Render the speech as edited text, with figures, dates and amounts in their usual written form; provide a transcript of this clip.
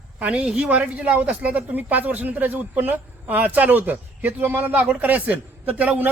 आणि ही व्हरायटी जी लावत असला तर तुम्ही 5 वर्षानंतर याचं उत्पन्न चालू होतं. हे तुम्हाला लागवड करायचं असेल तर त्याला उन्हात.